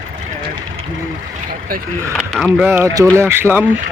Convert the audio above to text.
আমরা চলে আসলাম।